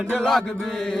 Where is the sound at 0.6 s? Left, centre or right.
Centre.